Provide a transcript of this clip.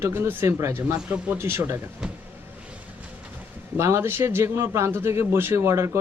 এটা কিন্তু সেম প্রাইসে মাত্র 2500 টাকা। বাংলাদেশের যে কোনো প্রান্ত থেকে বসে অর্ডার।